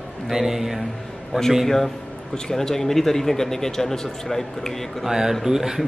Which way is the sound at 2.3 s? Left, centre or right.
Centre.